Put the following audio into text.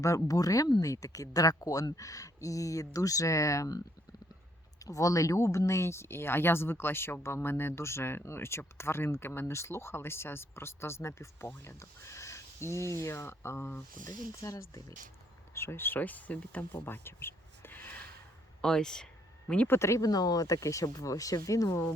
Буремний такий дракон і дуже волелюбний. А я звикла, щоб мене дуже, ну, щоб тваринки мене слухалися просто з напівпогляду. І куди він зараз дивиться? Щось собі там побачив вже. Ось. Мені потрібно таке, щоб він.